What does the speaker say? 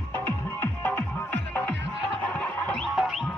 (no speech)